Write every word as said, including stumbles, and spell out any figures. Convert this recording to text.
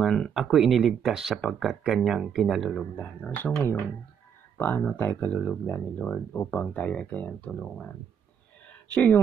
Ako'y iniligtas sapagkat kanyang kinalulugdan. No? So ngayon, paano tayo kalulugdan ni Lord upang tayo ay kanyang tulungan? So yung